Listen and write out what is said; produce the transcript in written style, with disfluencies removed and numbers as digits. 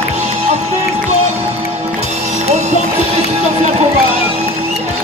Auf Facebook und kommt zum nächsten Konzert vorbei.